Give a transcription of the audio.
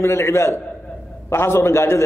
Min alcibaada, waxaasoo dhan gaajada.